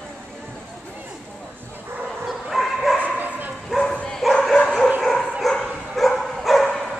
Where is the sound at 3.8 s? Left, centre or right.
Left.